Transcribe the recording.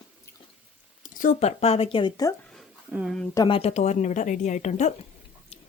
Super പാവയ്ക്ക വിത്ത് tomato തോരൻ ഇവിടെ ready ആയിട്ടുണ്ട്.